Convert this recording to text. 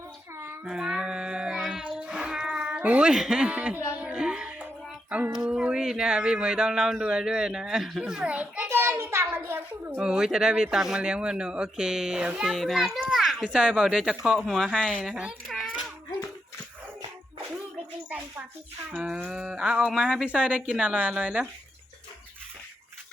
เออ อุ้ย อุ้ยนะคะพี่เหมยต้องร่ำรวยด้วยนะ พี่เหมยก็จะมีตังค์มาเลี้ยงผู้หนู โอ้ยจะได้มีตังค์มาเลี้ยงพวกหนูโอเคโอเคนะพี่สร้อยบอกเดี๋ยวจะเคาะหัวให้นะคะ นี่ไปกินแตงกวาพี่ชาย เออเอาออกมาให้พี่สร้อยได้กินอร่อยอร่อยแล้ว